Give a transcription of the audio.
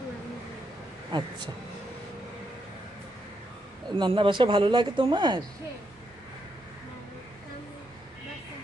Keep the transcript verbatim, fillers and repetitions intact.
আচ্ছা, নান্না বাসা ভালো লাগে তোমার? হ্যাঁ।